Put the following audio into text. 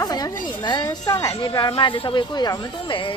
可能是你们上海那边卖的稍微贵点，我们东北。